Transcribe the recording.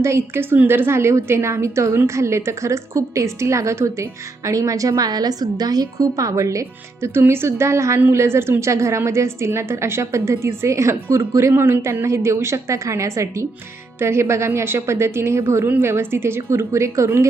इतके सुंदर झाले होते ना, आम्ही तळून खाल्ले तर खरंच खूप टेस्टी लागत होते आणि माझ्या बाळालासुद्धा हे खूप आवडले. तर तुम्हीसुद्धा लहान मुलं जर तुमच्या घरामध्ये असतील ना, तर अशा पद्धतीचे कुरकुरे म्हणून त्यांना हे देऊ शकता खाण्यासाठी. तर हे बघा, मी अशा पद्धतीने हे भरून व्यवस्थित याचे कुरकुरे करून.